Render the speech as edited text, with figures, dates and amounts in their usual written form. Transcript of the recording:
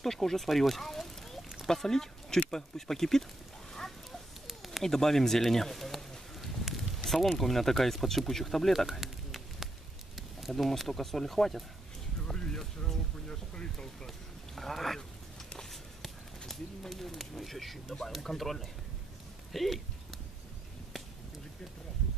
Картошка уже сварилась. Посолить, чуть пусть покипит. И добавим зелени. Солонка у меня такая из-под шипучих таблеток. Я думаю, столько соли хватит. Я вчера окуня шприкал так. Еще чуть-чуть добавим контрольный. Эй!